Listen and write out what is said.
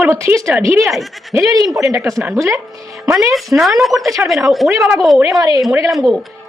বলবো 3 star VVI, very very important একটা স্নান, বুঝলে? মানে স্নানও করতে ছাড়বে না। ওরে বাবা গো, ওরে মারে, মরে গেলাম গো।